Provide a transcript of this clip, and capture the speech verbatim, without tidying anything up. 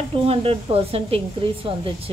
Two hundred percent increase வந்துச்சு.